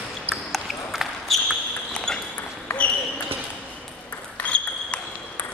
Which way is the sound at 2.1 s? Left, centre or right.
Centre.